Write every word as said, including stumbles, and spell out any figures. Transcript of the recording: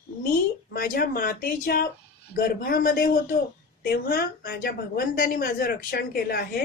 मी माझ्या मातेच्या गर्भामध्ये होतो तेव्हा माझ्या भगवंतानी माझं रक्षण केलं आहे.